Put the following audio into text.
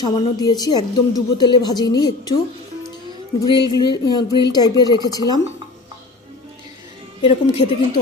সামান্য দিয়েছি, একদম ডুবো তেলে ভাজিনি, একটু গ্রিল টাইপের রেখেছিলাম। এরকম খেতে কিন্তু।